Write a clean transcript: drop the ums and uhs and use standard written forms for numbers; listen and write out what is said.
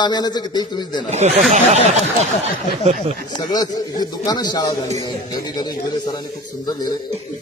आम्ही आणायचं की ते तुम्हीच देणार? सगळंच ही दुकानच शाळा झालेली आहे. कधी कधी गिरे सरांनी खूप सुंदर लिहिले.